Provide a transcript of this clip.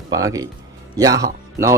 把它给压好，然后。